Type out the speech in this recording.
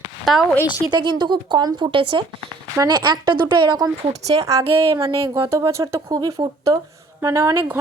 তাও এই শীতে কিন্তু খুব কম ফুটেছে, মানে একটা দুটো এরকম ফুটছে। আগে মানে গত বছর তো খুবই ফুটতো, মানে অনেক।